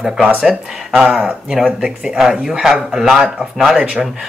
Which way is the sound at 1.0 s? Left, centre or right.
Centre.